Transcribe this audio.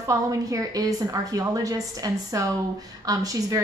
Following here is an archaeologist, and so she's very